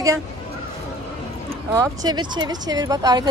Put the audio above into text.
Gel. Hop çevir çevir çevir bak.